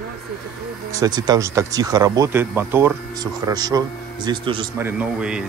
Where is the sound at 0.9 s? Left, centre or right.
Centre.